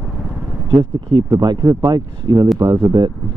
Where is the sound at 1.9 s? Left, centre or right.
Right.